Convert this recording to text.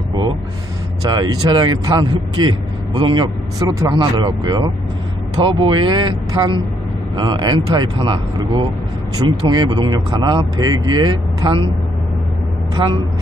들어갔고, 자, 이 차량의 탄 흡기 무동력 스로틀 하나 들어갔고요. 터보에 탄 N타입 하나, 그리고 중통에 무동력 하나, 배기에 탄.